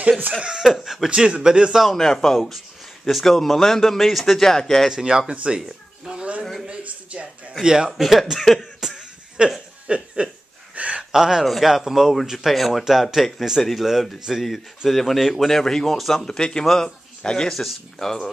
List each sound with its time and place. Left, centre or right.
0.4 s speech: centre
1.1 s speech: centre
2.0 s speech: centre
4.8 s speech: centre
6.1 s a sound: right
7.6 s speech: centre
9.4 s speech: centre
9.8 s a sound: right
11.1 s speech: centre
17.5 s speech: centre